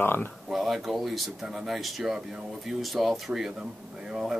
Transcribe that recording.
On? Well, our goalies have done a nice job. You know, we've used all three of them. They all have.